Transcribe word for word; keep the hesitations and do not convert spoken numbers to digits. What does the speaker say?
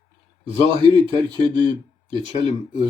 Zahiri terk edip geçelim.